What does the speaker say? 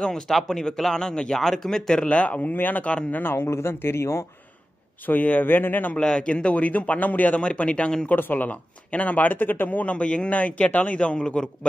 அவங்க ஸ்டாப் பண்ணி வைக்கல. ஆனால் அங்கே யாருக்குமே தெரில உண்மையான காரணம் என்னென்னு அவங்களுக்கு தான் தெரியும். ஸோ வேணும்னே நம்மளை எந்த ஒரு இதுவும் பண்ண முடியாத மாதிரி பண்ணிட்டாங்கன்னு கூட சொல்லலாம். ஏன்னா நம்ம அடுத்த கட்ட மூவ் நம்ம என்ன கேட்டாலும் இது அவங்களுக்கு ஒரு